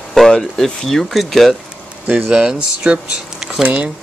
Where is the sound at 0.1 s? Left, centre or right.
Centre.